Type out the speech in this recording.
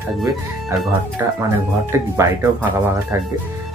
থাকবে, আর ঘরটা মানে ঘরটা কি বাড়িটাও ফাঁকা ফাঁকা থাকবে।